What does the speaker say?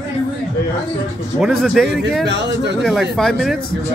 What is the date again? We got like 5 minutes?